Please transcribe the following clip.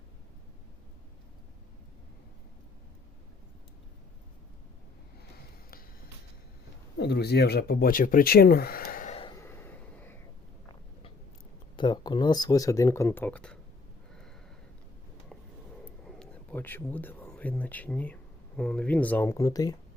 Ну, друзі, я вже побачив причину. Так, у нас ось один контакт. Не бачу, буде вам видно чи ні. Вон, він замкнутий.